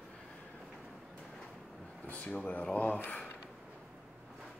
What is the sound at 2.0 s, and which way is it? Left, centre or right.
Speech, left.